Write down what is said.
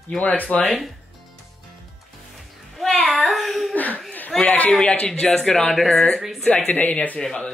You want to explain? Well, We actually just got on to her like today and yesterday about this.